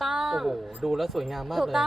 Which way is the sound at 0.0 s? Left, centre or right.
Centre.